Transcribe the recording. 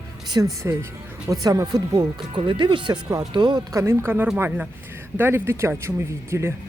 Сінсей. От саме футболки, коли дивишся склад, то тканинка нормальна. Далі в дитячому відділі.